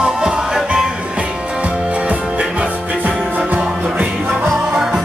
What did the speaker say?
What a beauty! They must be choosing along the river.